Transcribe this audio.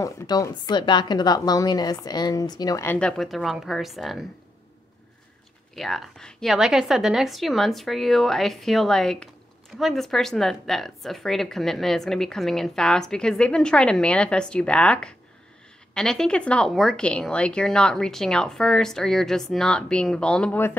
Don't slip back into that loneliness and, you know, end up with the wrong person. Yeah. Yeah, like I said, the next few months for you, I feel like this person that's afraid of commitment is going to be coming in fast because they've been trying to manifest you back. And I think it's not working. Like, you're not reaching out first, or you're just not being vulnerable with